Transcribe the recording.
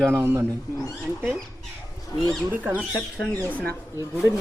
చాలా ఉందండి. అంటే ఈ గుడి కన్స్ట్రక్షన్ చేసిన ఈ గుడి.